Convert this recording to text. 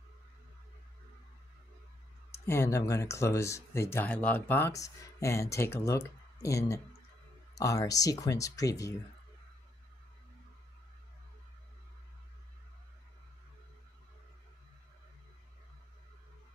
And I'm going to close the dialog box and take a look in our sequence preview.